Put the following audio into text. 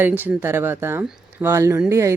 తర్వాత వాళ్ళ నుండి.